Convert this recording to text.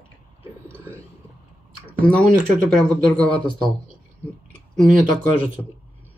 Но у них что-то прям вот дороговато стало. Мне так кажется.